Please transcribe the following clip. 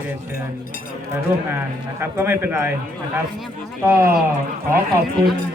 รียนเชิญไปร่วมงานนะครับ ก็ไม่เป็นไรนะครับ ก็ขอขอบคุณ